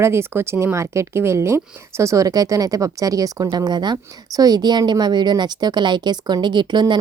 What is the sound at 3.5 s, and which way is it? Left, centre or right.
A woman's voice, right.